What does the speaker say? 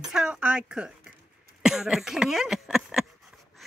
That's how I cook. Out of a can.